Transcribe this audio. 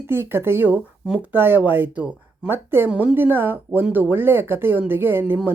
ರೀತಿ ಕಥೆಯು ಮುಕ್ತಾಯವಾಯಿತು. ಮತ್ತೆ ಮುಂದಿನ ಒಂದು ಒಳ್ಳೆಯ ಕಥೆಯೊಂದಿಗೆ ನಿಮ್ಮ.